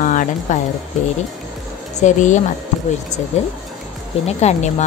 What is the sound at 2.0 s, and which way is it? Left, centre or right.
Speech, left.